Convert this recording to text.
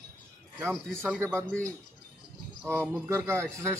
क्या हम 30 साल के बाद भी मुदगर का एक्सरसाइज?